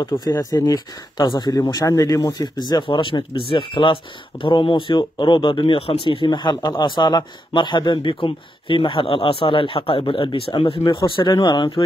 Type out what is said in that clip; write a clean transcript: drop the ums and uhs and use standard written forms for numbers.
وفيها ثاني طرزه في les manches. عندنا les motifs بزاف ورشمات بزاف classe. promotion روبه ب 150 في محل الأصالة. مرحبا بكم في محل الأصالة للحقائب والالبسه. اما فيما يخص الأنواع.